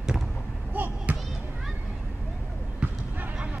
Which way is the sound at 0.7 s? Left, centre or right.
Right.